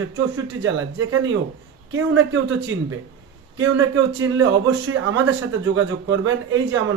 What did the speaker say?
64 জেলা যেখানেই হোক কেউ না কেউ তো চিনবে, কেউ না কেউ চিনলে অবশ্যই আমাদের সাথে যোগাযোগ করবেন। এই যে আমার।